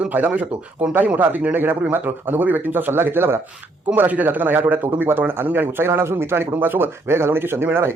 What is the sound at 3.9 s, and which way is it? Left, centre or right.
A man's voice, right.